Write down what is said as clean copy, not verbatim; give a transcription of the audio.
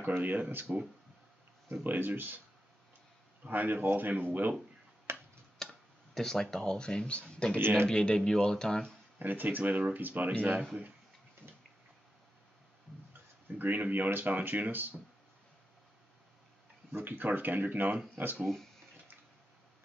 Card yet. That's cool. The Blazers. Behind it, Hall of Fame of Wilt. Dislike the Hall of Fames. Think it's an NBA debut all the time. And it takes away the rookie spot, exactly. The green of Jonas Valanciunas. Rookie card of Kendrick Nunn. That's cool.